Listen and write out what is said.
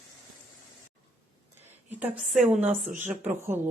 І так все у нас вже прохололо.